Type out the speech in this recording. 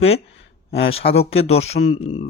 সাধককে দর্শন।